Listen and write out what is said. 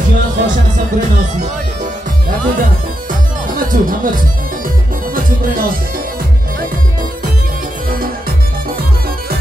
جیان خوش اصلا برای ناسی. همه تو همه تو همه تو برای ناسی.